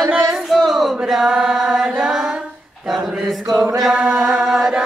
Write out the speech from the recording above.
Cobrara, tal vez cobrara.